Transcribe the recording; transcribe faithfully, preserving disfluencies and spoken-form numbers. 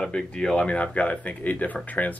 A big deal. I mean, I've got, I think, eight different trans.